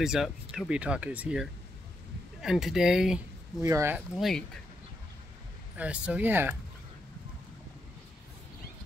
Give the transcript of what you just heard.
What is up? Toby Tacos here, and today we are at the lake. So yeah.